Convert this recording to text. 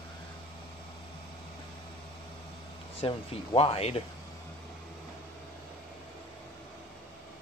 7 feet wide.